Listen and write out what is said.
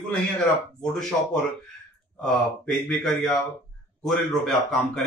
नहीं, अगर आप फोटोशॉप और पेज मेकर या कोरल ड्रॉ पे आप काम करें।